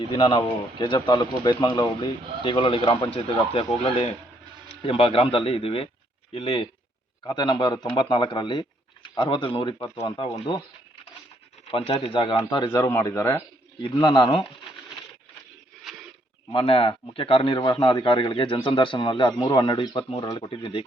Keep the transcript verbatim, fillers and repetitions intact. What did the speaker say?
ಈ ದಿನ ನಾವು K G F taluk Bethamangala ಹೋಬಳಿ ಟೀಗೊಲ್ಲಹಳ್ಳಿ ಗ್ರಾಮ ಪಂಚಾಯತಿ ವ್ಯಾಪ್ತಿಯ ಕೋಗ್ಲಳ್ಳಿ ಎಂಬ ಗ್ರಾಮದಲ್ಲಿ ಇದ್ದೀವಿ. ಇಲ್ಲಿ ಖಾತೆ ನಂಬರ್ ತೊಂಬತ್ನಾಲ್ಕರಲ್ಲಿ ಅರವತ್ತು ನೂರಿಪ್ಪತ್ತು ಅಂತ ಒಂದು ಪಂಚಾಯತಿ ಜಾಗ ಅಂತ ರಿಸರ್ವ್ ಮಾಡಿದ್ದಾರೆ. ಇದನ್ನ ನಾನು ಮೊನ್ನೆ ಮುಖ್ಯ ಕಾರ್ಯನಿರ್ವಹಣಾಧಿಕಾರಿಗಳಿಗೆ ಜನಸಂದರ್ಶನದಲ್ಲಿ ಹದಿಮೂರು ಹನ್ನೆರಡು ಇಪ್ಪತ್ತ್ಮೂರರಲ್ಲಿ ಕೊಟ್ಟಿದ್ದೀನಿ.